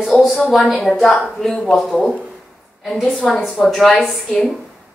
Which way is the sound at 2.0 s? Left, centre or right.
Left.